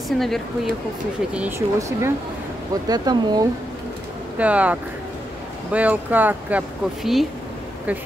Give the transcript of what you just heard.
Наверх поехал, слушайте, ничего себе. Вот это мол. Так, БЛК Кап Кофи.